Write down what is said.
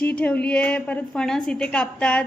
ठेवली आहे, परत फणस इथे कापतात.